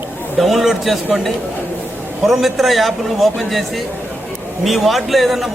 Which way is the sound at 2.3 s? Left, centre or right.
Centre.